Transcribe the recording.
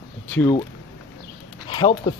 to help the